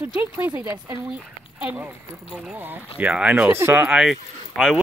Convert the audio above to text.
So Jake plays like this, and Well, the wall. Yeah, I know. So I.